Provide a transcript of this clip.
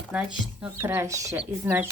Значно краще і значно.